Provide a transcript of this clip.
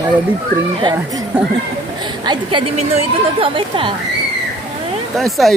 Era de 30. Aí tu quer diminuir, tu não quer aumentar. Então é isso aí.